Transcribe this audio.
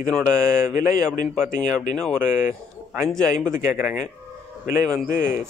இதனோட விலை அப்படின்னு பார்த்தீங்க அப்படின்னா ஒரு 5.50 கேட்குறாங்க. விலை வந்து.